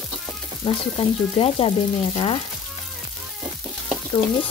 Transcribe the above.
Masukkan juga cabai merah. Tumis.